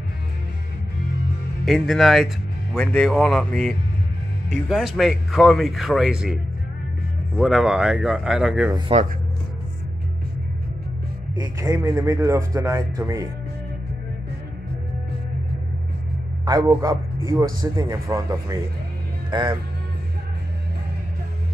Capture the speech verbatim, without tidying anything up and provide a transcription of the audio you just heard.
In the night, when they honored me, you guys may call me crazy. Whatever, I got, I don't give a fuck. He came in the middle of the night to me. I woke up, he was sitting in front of me. Um,